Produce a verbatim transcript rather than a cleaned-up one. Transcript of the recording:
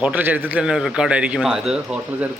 Hotel ചരിത്രത്തിൽ തന്നെ ഒരു റെക്കോർഡായിരിക്കും. ആ, ഇത് ഹോട്ടൽ ചരിത്രത്തിൽ.